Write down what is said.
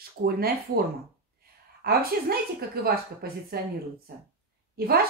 Школьная форма. А вообще, знаете, как Ивашка позиционируется? Ивашка.